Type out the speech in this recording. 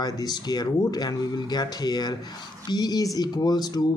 This square root, and we will get here P is equals to